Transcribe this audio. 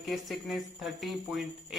Case thickness 13.8।